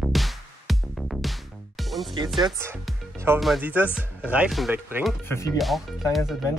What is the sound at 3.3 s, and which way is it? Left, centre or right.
Speech, right.